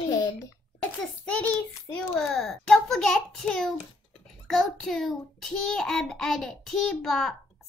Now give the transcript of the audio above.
It's a city sewer. Don't forget to go to TMNT Box.